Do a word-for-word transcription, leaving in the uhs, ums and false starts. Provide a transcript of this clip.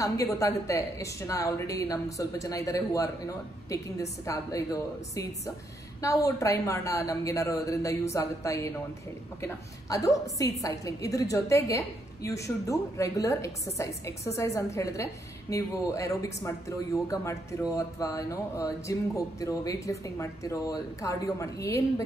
ನಮಗೆ ಗೊತ್ತಾಗುತ್ತೆ ಎಷ್ಟು ಜನ ಆಲ್ರೆಡಿ ನಮ್ಗೆ ಸ್ವಲ್ಪ ಜನ ಇದ್ದಾರೆ who are you know taking this tab ಇದು ಸೀಡ್ಸ್. ನಾವು ಟ್ರೈ ಮಾಡೋಣ, ನಮ್ಗೇನಾರು ಅದರಿಂದ ಯೂಸ್ ಆಗುತ್ತಾ ಏನು ಅಂತ ಹೇಳಿ, ಓಕೆನಾ? ಅದು ಸೀಡ್ ಸೈಕ್ಲಿಂಗ್. ಇದ್ರ ಜೊತೆಗೆ you should do regular exercise. Exercise ಅಂತ ಹೇಳಿದ್ರೆ ನೀವು ಏರೋಬಿಕ್ಸ್ ಮಾಡ್ತಿರೋ, ಯೋಗ ಮಾಡ್ತಿರೋ, ಅಥವಾ ಏನೋ ಜಿಮ್ಗೆ ಹೋಗ್ತಿರೋ, ವೆಯ್ಟ್ ಲಿಫ್ಟಿಂಗ್ ಮಾಡ್ತಿರೋ, ಕಾರ್ಡಿಯೋ ಮಾಡಿ, ಏನು.